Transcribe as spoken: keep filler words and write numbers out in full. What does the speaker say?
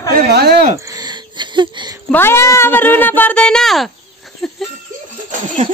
ए भयो। भयो, अब रुन पर्दैन।